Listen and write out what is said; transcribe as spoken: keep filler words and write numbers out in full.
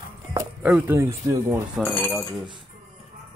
Everything is still going the same way. I just